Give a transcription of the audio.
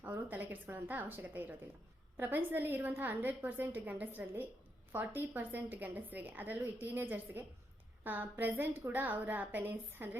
ಅವರು ತಲೆ ಕೆಡಿಸ್ಕೊಳ್ಳುವಂಥ ಅವಶ್ಯಕತೆ ಇರೋದಿಲ್ಲ. ಪ್ರಪಂಚದಲ್ಲಿ ಇರುವಂತಹ 100% ಗಂಡಸರಲ್ಲಿ 40% ಗಂಡಸರಿಗೆ, ಅದರಲ್ಲೂ ಈ ಟೀನೇಜರ್ಸ್ಗೆ ಪ್ರೆಸೆಂಟ್ ಕೂಡ ಅವರ ಪೆನಿಸ್ ಅಂದರೆ.